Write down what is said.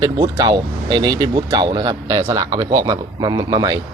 เป็นบูชเก่าในนี้เป็นบูชเก่านะครับ แต่สลักเอาไปพอกมาใหม่